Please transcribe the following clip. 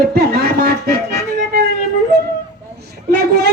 చెప్పాను మాట. నాకు.